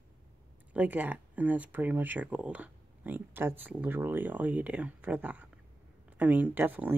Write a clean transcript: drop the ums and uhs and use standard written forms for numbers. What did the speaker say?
Like that. And that's pretty much your gold. Like, that's literally all you do for that. I mean, definitely.